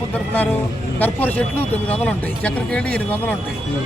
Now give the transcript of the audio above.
అనుకున్నారు? కర్పూర చెట్లు 900 ఉంటాయి, చక్కెరకేళి 800 ఉంటాయి.